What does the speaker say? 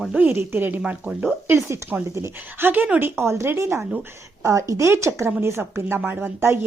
ಈ ರೀತಿ ರೆಡಿ ಮಾಡಿಕೊಂಡು ಇಳಿಸಿಟ್ಕೊಂಡಿದ್ದೀನಿ. ಹಾಗೆ ನೋಡಿ, ಆಲ್ರೆಡಿ ನಾನು ಇದೇ ಚಕ್ರಮುನಿ ಸೊಪ್ಪಿಂದ ಮಾಡುವಂಥ